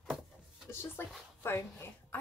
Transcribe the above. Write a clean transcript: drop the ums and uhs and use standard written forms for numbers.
It's just like foam here.